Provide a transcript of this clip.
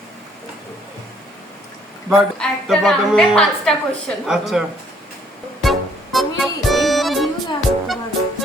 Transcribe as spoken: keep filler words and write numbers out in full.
But তো একটা প্রথমে রাউন্ডে পাঁচটা কোশ্চেন। আচ্ছা। তুমি।